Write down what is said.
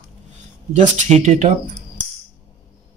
Just heat it up.